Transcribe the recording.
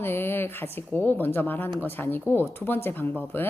가지고 먼저 말하는 것이 아니고 두 번째 방법은.